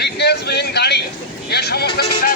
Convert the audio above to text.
ফিটনেসবিহীন গাড়ি, এ সমস্ত বিষয়।